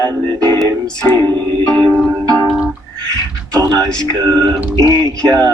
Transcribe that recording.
Derdimsin. Son aşkım ilk.